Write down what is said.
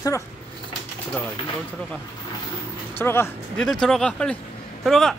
들어가긴 뭘 들어가. 들어가. 니들 들어가. 빨리 들어가.